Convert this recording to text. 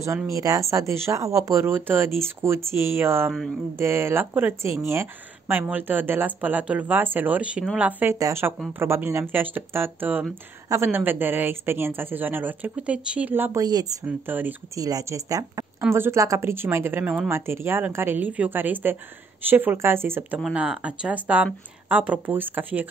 Sezon Mireasa deja au apărut discuții de la curățenie, mai mult de la spălatul vaselor și nu la fete, așa cum probabil ne-am fi așteptat, având în vedere experiența sezoanelor trecute, ci la băieți sunt discuțiile acestea. Am văzut la Capricii mai devreme un material în care Liviu, care este șeful casei săptămâna aceasta, a propus ca fiecare